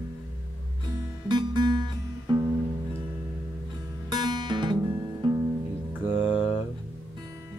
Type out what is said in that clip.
Ikaw.